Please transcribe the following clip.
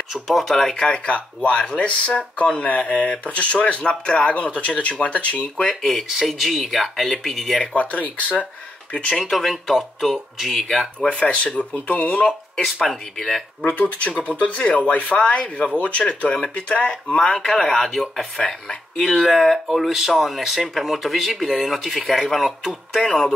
Supporto alla ricarica wireless con processore Snapdragon 855 e 6 GB LPDDR4X più 128 GB UFS 2.1 espandibile, Bluetooth 5.0, Wi-Fi, viva voce, lettore MP3, manca la radio FM. Il Always On è sempre molto visibile, le notifiche arrivano tutte, non ho